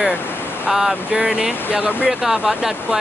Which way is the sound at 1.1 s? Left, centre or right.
Right.